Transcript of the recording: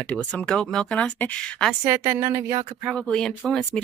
Do with some goat milk. And I said that none of y'all could probably influence me.